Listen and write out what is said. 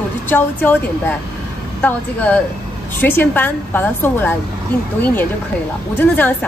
我就交点呗，到这个学前班把他送过来读一年就可以了。我真的这样想。